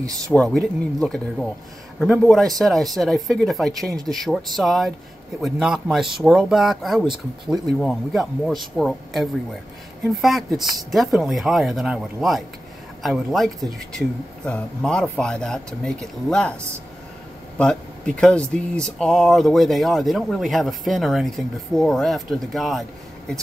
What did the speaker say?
Swirl. We didn't even look at it at all. Remember what I said? I said I figured if I changed the short side, it would knock my swirl back. I was completely wrong. We got more swirl everywhere. In fact, it's definitely higher than I would like. I would like to modify that to make it less. But because these are the way they are, they don't really have a fin or anything before or after the guide. It's